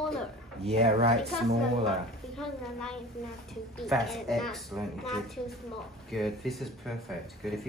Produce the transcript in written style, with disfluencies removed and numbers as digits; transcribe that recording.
Yeah, right, smaller. Because the line is not too big. That's and excellent. Not too small. Good. This is perfect. Good. If you